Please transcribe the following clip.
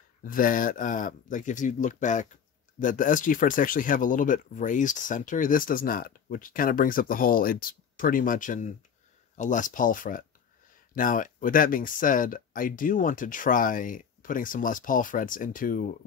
that, like if you look back, that the SG frets actually have a little bit raised center. This does not, which kind of brings up the whole, it's pretty much in a Les Paul fret. Now, with that being said, I do want to try putting some Les Paul frets into